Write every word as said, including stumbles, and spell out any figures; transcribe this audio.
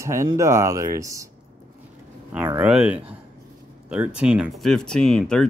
ten dollars. All right. thirteen and fifteen. thirteen.